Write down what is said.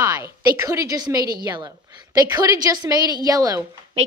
They could have just made it yellow. They could have just made it yellow.